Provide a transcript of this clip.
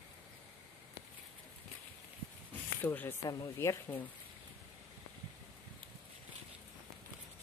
Тоже самую верхнюю.